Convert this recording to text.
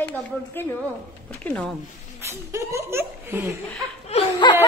Venga, ¿por qué no? ¿Por qué no?